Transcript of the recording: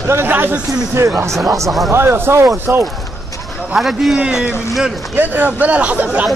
الراجل ده عايز كلمتين. لحظة لحظة حاضر. أيوه صور صور. الحاجة دي مننا. يا ربنا اللي حصل في.